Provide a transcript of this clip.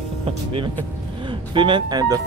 Cement and the